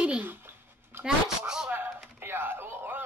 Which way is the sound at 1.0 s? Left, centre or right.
Centre.